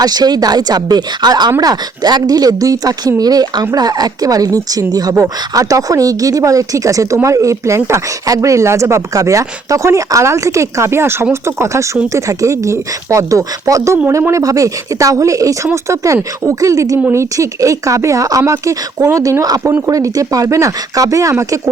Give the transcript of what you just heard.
আর সেই দায় চাপবে, আর আমরা এক ঢিলে দুই পাখি মেরে আমরা একেবারে নিশ্চিন্দি হব। আর তখনই গিনি বলে, ঠিক আছে, তোমার এই প্ল্যানটা একবারে লাজবাব কাবেয়া। তখনই আড়াল থেকে কাবেয়া সমস্ত কথা শুনতে থাকে পদ্ম। পদ্ম মনে মনে ভাবে, তাহলে এই সমস্ত প্ল্যান উকিল দিদিমণি ঠিক, এই কাবেয়া আমাকে কোনোদিনও আপন করে নিতে পারবে না, কাবেয়া আমাকে।